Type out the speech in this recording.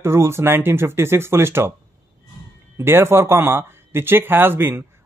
Rules 1956. Therefore, the cheque has been